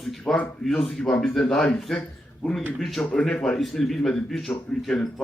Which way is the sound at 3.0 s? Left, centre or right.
Centre.